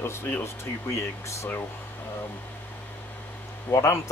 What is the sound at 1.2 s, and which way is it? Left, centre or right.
Speech, left.